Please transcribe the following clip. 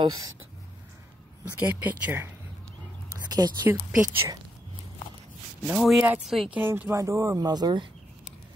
Let's get a picture. Let's get a cute picture. No, he actually came to my door, mother.